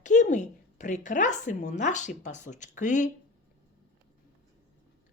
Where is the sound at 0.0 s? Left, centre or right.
Left.